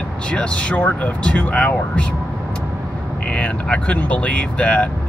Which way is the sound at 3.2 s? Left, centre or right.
Centre.